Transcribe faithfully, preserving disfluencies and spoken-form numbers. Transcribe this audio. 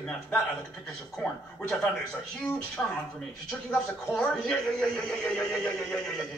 And after that, I look at pictures of corn, which I found is a huge turn on for me. You're jerking off the corn? Yeah, yeah, yeah, yeah, yeah, yeah, yeah, yeah, yeah, yeah, yeah, yeah, yeah.